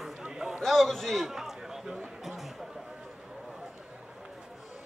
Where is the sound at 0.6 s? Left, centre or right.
Centre.